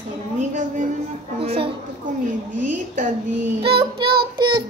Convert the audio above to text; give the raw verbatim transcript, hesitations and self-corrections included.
Hormigas vienen a comer tu comidita, Di. Piu, piu, piu.